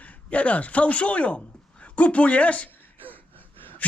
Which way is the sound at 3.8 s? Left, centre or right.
Left.